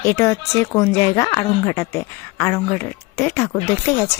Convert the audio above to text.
এটা হচ্ছে কোন জায়গা? আড়ংঘাটাতে ঠাকুর দেখতে গেছে।